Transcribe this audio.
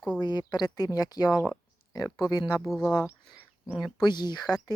Коли перед тим, як я повинна була поїхати.